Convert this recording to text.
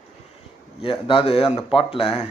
அதாவது அந்த பாட்டில்.